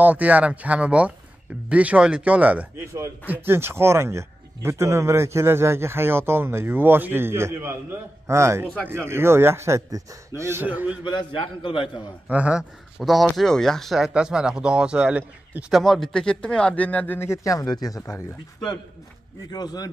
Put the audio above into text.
6,5 kami bor. 5 oylikka oladi. 5 oylik. Ikkinchi qoringa. Butun umri, kelajagi, hayoti oldida, yuvoshligiga. Ha, 18 ham. Yo'q, yaxshi aytdingiz. O'zi bilasiz, yaqin qilib aytaman. Aha. Xudo xohlasa, yo'q, yaxshi aytasiz mana, xudo xohlasa hali ikkita mol bitta ketdimi yo отдельно отдельно ketganmidi o'tgan safargi? Bitta ikkovsini.